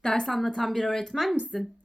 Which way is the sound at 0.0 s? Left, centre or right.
Centre.